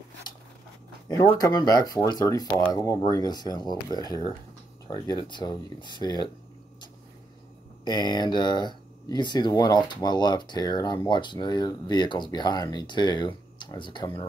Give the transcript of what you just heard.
And we're coming back 435. I'm going to bring this in a little bit here. Try to get it so you can see it. And you can see the one off to my left here, and I'm watching the vehicles behind me too as they're coming.